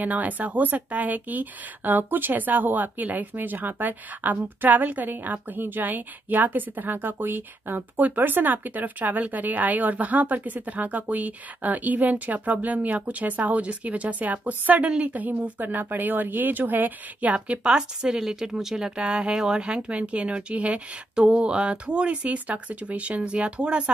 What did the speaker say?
ना ऐसा हो सकता है कि कुछ ऐसा हो आपकी लाइफ में जहां पर आप ट्रैवल करें, आप कहीं जाएं या किसी तरह का कोई पर्सन आपकी तरफ ट्रैवल करे आए और वहां पर किसी तरह का कोई इवेंट या प्रॉब्लम या कुछ ऐसा हो जिसकी वजह से आपको सडनली कहीं मूव करना पड़े। और ये जो है ये आपके पास्ट से रिलेटेड मुझे लग रहा है और हैंग्ड मैन की एनर्जी है, तो थोड़ी सी स्टक सिचुएशंस या थोड़ा सा।